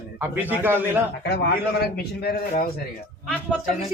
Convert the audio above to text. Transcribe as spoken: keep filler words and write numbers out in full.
ఆ బీసీ కాలనీలో అక్కడ వాటర్ మనకి మిషన్ పేరు రావు సరిగా. మాకు మొత్తం.